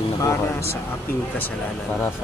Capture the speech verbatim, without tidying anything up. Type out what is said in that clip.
Para sa aking kasalanan. Para sa